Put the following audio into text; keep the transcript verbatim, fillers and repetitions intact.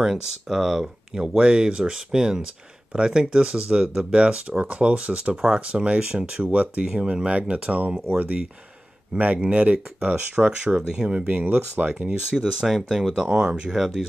Currents, uh, you know, waves or spins. But I think this is the, the best or closest approximation to what the human magnetome or the magnetic uh, structure of the human being looks like. And you see the same thing with the arms. You have these